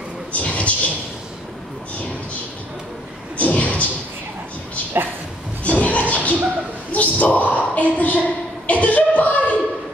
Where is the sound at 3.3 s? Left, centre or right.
Left.